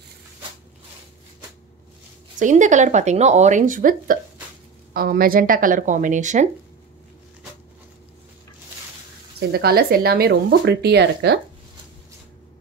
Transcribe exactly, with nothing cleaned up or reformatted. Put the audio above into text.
So இந்த colour பார்த்தீங்கன்னா orange with magenta colour combination. So இந்த கலர்ஸ் எல்லாமே ரொம்ப ப்ரிட்டியாக இருக்குது.